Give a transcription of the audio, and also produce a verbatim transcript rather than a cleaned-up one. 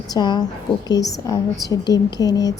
চা, কুকিজ আর হচ্ছে ডিম খেয়ে নিয়েছি।